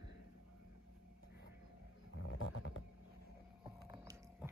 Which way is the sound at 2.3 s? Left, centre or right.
Left.